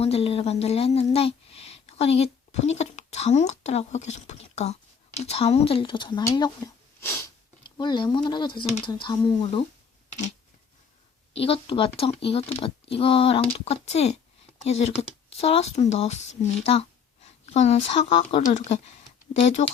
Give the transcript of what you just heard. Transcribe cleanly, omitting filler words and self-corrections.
젤리를 만들려 했는데 약간 이게 보니까 좀 자몽 같더라고요. 계속 보니까. 자몽 젤리로 저는 하려고요. 뭘 레몬으로 해도 되지만 저는 자몽으로. 네. 이거랑 똑같이 얘도 이렇게 썰어서 좀 넣었습니다. 이거는 사각으로 이렇게 네 조각.